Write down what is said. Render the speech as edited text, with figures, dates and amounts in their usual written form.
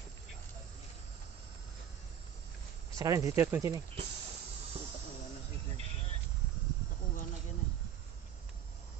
Sekalian dicet kunci nih. Tak unggahna kene.